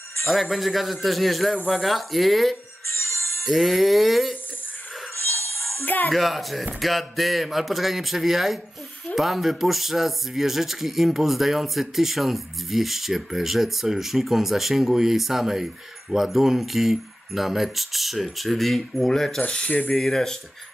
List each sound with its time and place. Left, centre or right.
0.2 s speech: centre
3.0 s music: left
3.4 s speech: centre
5.4 s music: left
6.1 s speech: centre
19.4 s mechanisms: left
19.9 s speech: centre